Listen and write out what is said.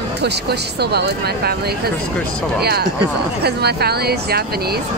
Toshikoshi soba with my family. Toshikoshi soba. Yeah, because my family is Japanese.